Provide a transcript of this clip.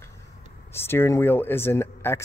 Steering wheel is in